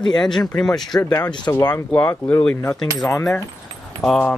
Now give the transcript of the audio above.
The engine pretty much stripped down, just a long block, literally nothing is on there.